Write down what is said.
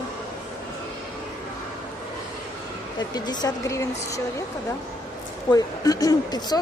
50 гривен с человека, да? Ой, 500.